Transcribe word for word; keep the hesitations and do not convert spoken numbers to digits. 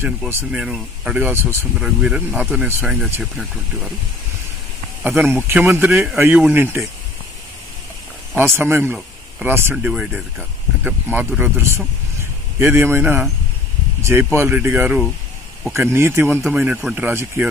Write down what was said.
కోసం నేను అడగాల్సి వస్తుంది రఘువీర్ అని నాతో నేను స్వయంగా చెప్పినటువంటి వారు. అతను ముఖ్యమంత్రి అయ్యి ఉండింటే ఆ సమయంలో రాష్ట్రం డివైడ్ అయ్యేది కాదు. అంటే మా దురదృష్టం. ఏది ఏమైనా జైపాల్ రెడ్డి గారు ఒక నీతివంతమైనటువంటి రాజకీయ.